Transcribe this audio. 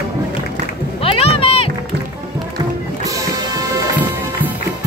¡Volumen!